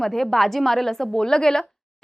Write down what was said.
मध्ये बाजी मारेल असं बोललं गेलं.